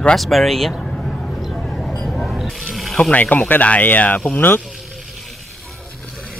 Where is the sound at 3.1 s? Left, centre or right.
Left.